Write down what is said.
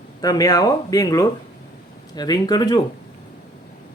તમે આવો બેંગ્લોર, રિંગ કરજો.